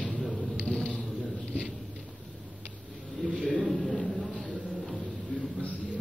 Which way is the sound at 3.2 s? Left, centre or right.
Centre.